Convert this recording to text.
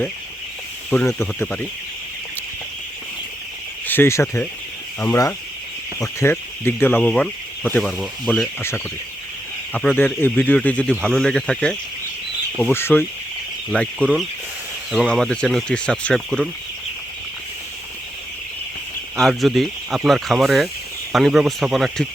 পরিণত হতে পারি। সেই সাথে আমরা অর্থের দিক দিয়ে লাভবান হতে পারবো বলে আশা করি। আপনাদের এই ভিডিওটি যদি ভালো লেগে থাকে, অবশ্যই লাইক করুন এবং আমাদের চ্যানেলটি সাবস্ক্রাইব করুন। আর যদি আপনার খামারে পানি ব্যবস্থাপনা ঠিক।